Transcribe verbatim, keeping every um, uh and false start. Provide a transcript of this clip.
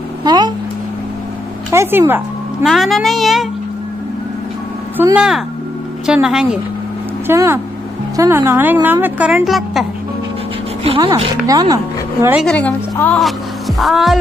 है? है सिम्बा, नहाना नहीं है? सुनना, चल नहाएंगे, चलो चलो, नहाने के नाम में करंट लगता है। हाँ ना, जाओ ना, लड़ाई करेगा। आ, आ।